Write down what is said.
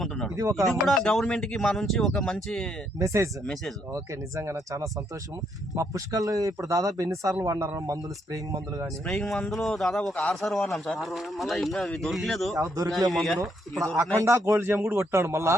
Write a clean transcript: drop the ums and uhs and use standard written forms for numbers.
ఉంటున్నాడు. ఇది ఒక ఇది కూడా గవర్నమెంట్ కి మా నుంచి ఒక మంచి message. Message. Okay, నిజంగా చాలా సంతోషం. మా పుష్కలు ఇప్పుడు దాదాపు ఎన్నిసార్లు వాడినారు మందులు, స్ప్రేయింగ్ మందులు కానీ? స్ప్రేయింగ్ మందులు దాదాపు ఒక 6 సార్లు వాడినాం సార్. మళ్ళీ ఇంకా ఇవి దొరకలేదు. దొరికిలే మందులు. ఇప్పుడు అఖండ గోల్డ్ జెమ్ కూడా కొట్టాడు మళ్ళా.